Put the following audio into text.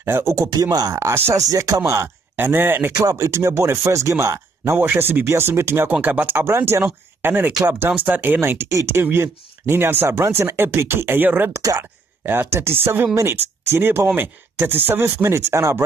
Wokɔpie mu a, ahyɛaseɛ kama ɛne ne club ɛtumi ɛbɔ ne first game a na wɔhwɛ sɛ biribia so no bɛtumi akɔnka, but aberanteɛ no ɛne ne club Darmstadt ɛyɛ 98 ɛnwie ne nua sɛ aberanteɛ no ɛpick ɛyɛ red card 37 minutes. Tie nie pamɔ me, 37th minute ɛna.